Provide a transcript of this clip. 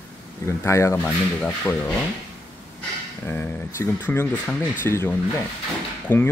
이건 다이아가 맞는 것 같고요. 지금 투명도 상당히 질이 좋은데.